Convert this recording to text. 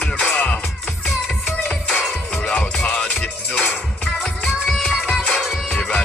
In a bar. Thought I was hard to get to know. Everybody.